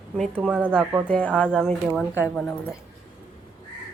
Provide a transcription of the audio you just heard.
मी तुम्हाला दाखवते आज आम्ही जेवण काय बनवलं आहे.